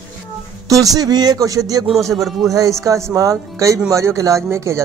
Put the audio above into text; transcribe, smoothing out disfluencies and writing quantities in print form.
तुलसी भी एक औषधीय गुणों से भरपूर है। इसका इस्तेमाल कई बीमारियों के इलाज में किया जाता है।